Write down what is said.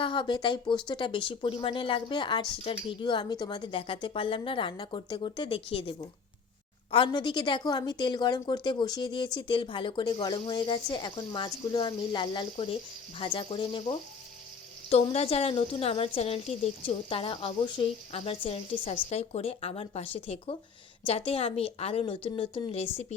হবে, তাই পোস্তটা বেশি পরিমাণে লাগবে। আর সেটার ভিডিও আমি তোমাদের দেখাতে পারলাম না, রান্না করতে করতে দেখিয়ে দেব। অন্যদিকে দেখো আমি তেল গরম করতে বসিয়ে দিয়েছি, তেল ভালো করে গরম হয়ে গেছে। এখন মাছগুলো আমি লাল লাল করে ভাজা করে নেব। তোমরা যারা নতুন আমার চ্যানেলটি দেখছো তারা অবশ্যই আমার চ্যানেলটি সাবস্ক্রাইব করে আমার পাশে থেকো, যাতে আমি আরও নতুন নতুন রেসিপি।